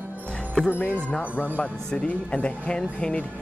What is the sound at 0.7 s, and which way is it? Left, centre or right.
Speech, left.